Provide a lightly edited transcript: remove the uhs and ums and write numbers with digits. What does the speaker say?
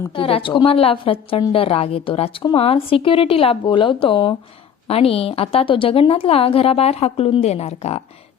राजकुमारला प्रचंड राग येतो. राजकुमार सिक्युरिटीला बोलवतो आणि आता तो जगन्नाथला घराबाहेर हाकलून देणार का?